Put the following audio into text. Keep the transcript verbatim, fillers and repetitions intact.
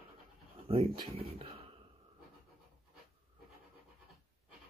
nineteen.